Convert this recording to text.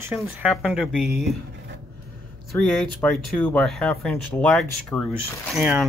Happen to be 3/8 by 2 by 1/2 inch lag screws, and